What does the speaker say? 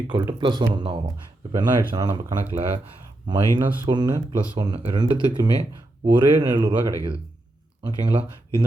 Equal to +1 தான் வரும். இப்போ என்ன ஆயிடுச்சுன்னா நம்ம கணக்கில் -1 +1 ரெண்டுத்துக்குமே ஒரே நிழலுருவாக கிடைக்குது. ஓகேங்களா? இந்த.